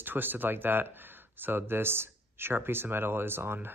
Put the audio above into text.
Twisted like that, so this sharp piece of metal is on